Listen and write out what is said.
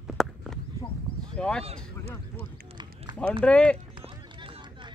Shot. Boundary.